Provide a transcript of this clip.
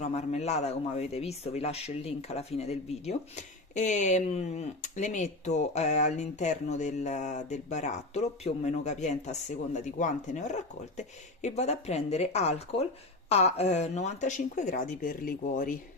La marmellata, come avete visto, vi lascio il link alla fine del video, e le metto all'interno del barattolo, più o meno capiente a seconda di quante ne ho raccolte, e vado a prendere alcol a 95 gradi per liquori.